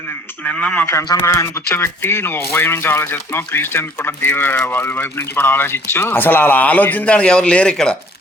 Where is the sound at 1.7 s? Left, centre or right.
Left.